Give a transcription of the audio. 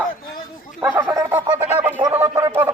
প্রশাসনের পক্ষ থেকে এবং বন দপ্তরের।